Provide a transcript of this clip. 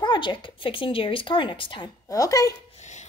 Project fixing Jerry's car next time. Okay.